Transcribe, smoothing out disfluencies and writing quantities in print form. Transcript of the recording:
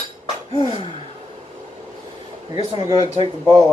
I guess I'm gonna go ahead and take the ball